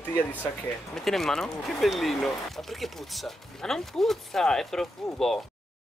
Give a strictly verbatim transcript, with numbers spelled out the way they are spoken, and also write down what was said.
Bottiglia di sake. Mettila in mano. Che bellino. Ma perché puzza? Ma non puzza, è profumo.